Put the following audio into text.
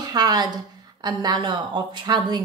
Had a manner of traveling.